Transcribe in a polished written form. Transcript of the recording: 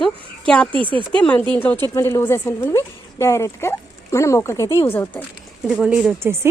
Cap తీసేస్తే మనం దీంట్లో వచ్చేటువంటి లూజెస్ అనేవి డైరెక్ట్గా మన మొక్కకైతే యూజ్ అవుతాయి. ఇదిగోండి, ఇది వచ్చేసి.